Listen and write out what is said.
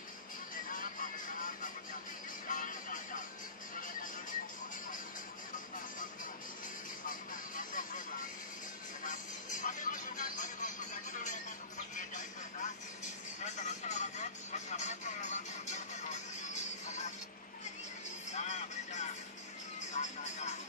นะครับขอบคุณครับขอบคุณครับจ้าจ้าจ้า ขอบคุณครับร่วมลูกหลาน นะครับขอให้ความสุขกันขอให้ความสุขกันก็ดูแลกันอุบัติเหตุอย่าให้เกิดนะ เดินถนนก็ระวังรถรถขับรถก็ระวังคนระวังถนน นะครับ จ้าไปจ้า จ้าจ้าจ้า